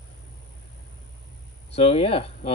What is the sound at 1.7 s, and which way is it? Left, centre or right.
Speech, left.